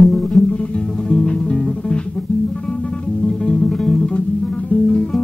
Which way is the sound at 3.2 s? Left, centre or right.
Centre.